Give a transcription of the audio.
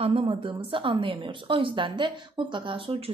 Anlamadığımızı anlayamıyoruz. O yüzden de mutlaka soru